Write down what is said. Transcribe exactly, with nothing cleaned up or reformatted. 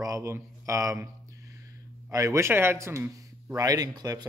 Problem. Um, I wish I had some riding clips.